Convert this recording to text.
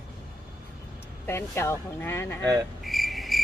แฟนเก่าของน้านะ เออ